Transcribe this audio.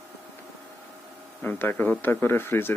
এবং তাকে হত্যা করে ফ্রিজের।